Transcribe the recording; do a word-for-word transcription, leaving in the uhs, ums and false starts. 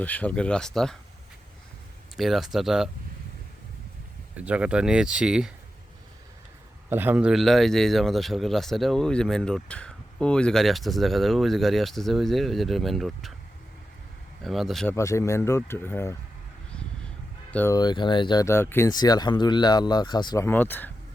সরকারি রাস্তা, এই রাস্তাটা জায়গাটা নিয়েছি আলহামদুলিল্লাহ। এই যে এই যে আমাদের সরকারি রাস্তাটা, ওই যে মেন রোড, ওই যে গাড়ি আসতেছে দেখা যায়, ওই যে গাড়ি আসতেছে, ওই যে ওই যে মেন রোড, মাদ্রাসার পাশেই মেন রোড। হ্যাঁ, তো এখানে এই জায়গাটা কিনছি আলহামদুলিল্লাহ, আল্লাহ খাস রহমত।